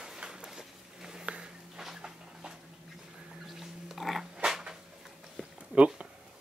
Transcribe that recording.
Oop.